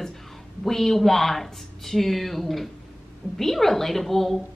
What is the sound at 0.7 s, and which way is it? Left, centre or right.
Speech, centre.